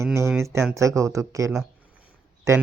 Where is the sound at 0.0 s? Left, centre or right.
Right.